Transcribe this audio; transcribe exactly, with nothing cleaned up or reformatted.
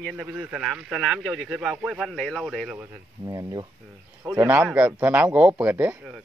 เย็นไปซื้อสนามสนามเจ้าสิคิดว่าควายพันธุ์ไหนเล่าใดล่ะว่าซั่น แม่นอยู่ เออเขา สนามก็สนามก็บ่เปิดเด้ เออ